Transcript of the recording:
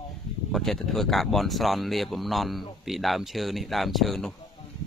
គាត់ចេះតែធ្វើការបន់ស្រន់លាបំណន់ពីដើមឈើនេះដើមឈើនោះ។